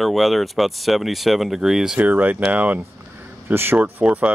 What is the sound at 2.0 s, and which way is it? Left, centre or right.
Speech, right.